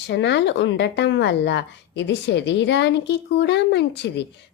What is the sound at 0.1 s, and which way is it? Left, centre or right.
A woman's voice, left.